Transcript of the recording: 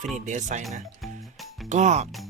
Infinite Death Scythe นะ ก็